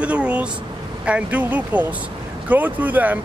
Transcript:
The rules and do loopholes. Go through them.